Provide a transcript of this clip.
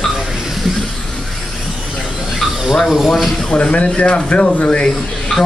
All right, we're a minute down. Bill, a.